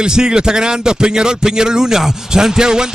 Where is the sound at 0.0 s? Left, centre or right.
Right.